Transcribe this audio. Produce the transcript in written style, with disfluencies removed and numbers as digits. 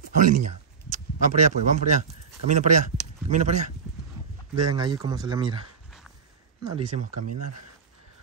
Vámonos, niña. Vamos por allá, pues, vamos por allá. Camina por allá, camina por allá. Vean ahí cómo se le mira. No le hicimos caminar.